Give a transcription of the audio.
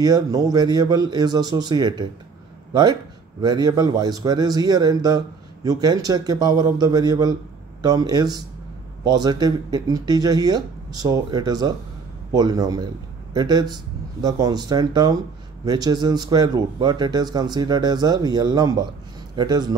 Here no variable is associated, right? Variable y square is here, and you can check the power of the variable term is positive integer here, so it is a polynomial. It is the constant term which is in square root, but it is considered as a real number. It is